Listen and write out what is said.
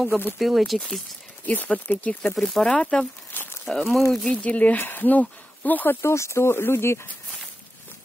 Много бутылочек из-под каких-то препаратов мы увидели. Ну, плохо то, что люди